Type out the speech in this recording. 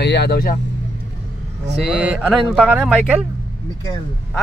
Nahiya daw siya. Si, ano yung pangalan niya? Michael? Mikel.